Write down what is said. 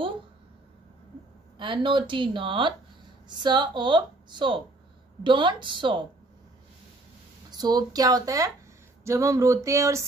NOT not, S O sob, don't sob. Sob क्या होता है? जब हम रोते हैं और।